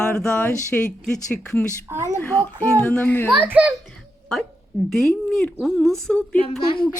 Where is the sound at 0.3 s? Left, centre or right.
Left.